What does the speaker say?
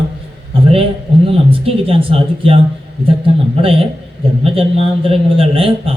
അവരെ ഒന്ന് നമസ്കരിക്കാൻ സാധിക്കുക, ഇതൊക്കെ നമ്മുടെ ജന്മജന്മാന്തരങ്ങളിലുള്ള.